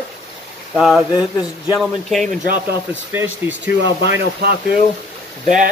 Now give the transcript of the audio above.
This gentleman came and dropped off his fish, these two albino pacu. That